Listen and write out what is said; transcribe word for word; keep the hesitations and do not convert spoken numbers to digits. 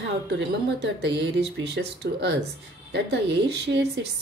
Have to remember that the air is precious to us, that the air shares its.